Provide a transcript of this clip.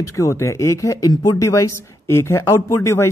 के होते हैं, एक है इनपुट डिवाइस, एक है आउटपुट डिवाइस।